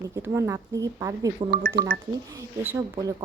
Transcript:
তোমার নাতনি কি পারবে, গুণবতী নাতনি? এসব বলে।